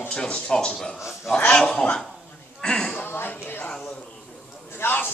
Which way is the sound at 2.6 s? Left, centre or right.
Centre.